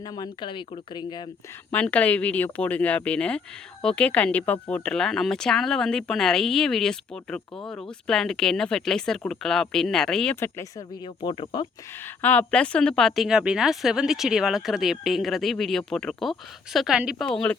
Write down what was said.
என்ன மண்கலவை கொடுக்குறீங்க, மண்கலவை வீடியோ போடுங்க அப்படின்னு. ஓகே, கண்டிப்பாக போட்டுடலாம். நம்ம சேனலை வந்து இப்போ நிறைய வீடியோஸ் போட்டிருக்கோம். ரோஸ் பிளான்ட்டுக்கு என்ன ஃபெர்டிலைசர் கொடுக்கலாம் அப்படின்னு நிறைய ஃபெர்டிலைசர் வீடியோ போட்டிருக்கோம். ப்ளஸ் வந்து பார்த்திங்க அப்படின்னா செவந்தி செடி வளர்க்குறது எப்படிங்கிறதையும் வீடியோ போட்டிருக்கோம். ஸோ கண்டிப்பாக உங்களுக்கு